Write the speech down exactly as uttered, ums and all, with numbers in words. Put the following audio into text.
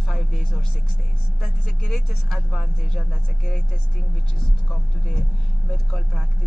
Five days or six days. That is the greatest advantage and that's the greatest thing which is to come to the medical practice.